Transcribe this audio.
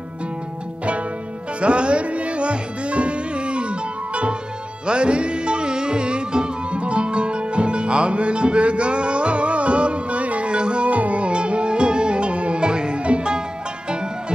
ساهر لوحدي غريب، حامل بقلبي همومي.